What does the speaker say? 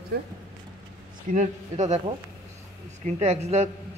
স্কিনের এটা দেখো, স্কিনটা অ্যাক্সিলার।